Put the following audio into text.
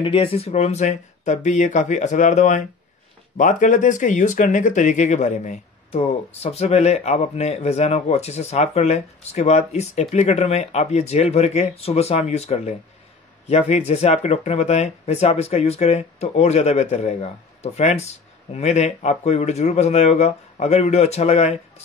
Candidiasis की problems हैं तब भी ये काफ़ी असरदार दवा है। बात कर लेते हैं इसके यूज़ करने के तरीके के बारे में। तो सबसे पहले आप अपने वेजाइना को अच्छे से साफ कर लें। उसके बाद इस एप्लीकेटर में आप ये जेल भर के सुबह शाम यूज़ कर लें, या फिर जैसे आपके डॉक्टर ने बताएं वैसे आप इसका यूज़ करें तो और ज़्यादा बेहतर रहेगा। तो फ्रेंड्स, उम्मीद है आपको ये वीडियो जरूर पसंद आया होगा। अगर वीडियो अच्छा लगा है तो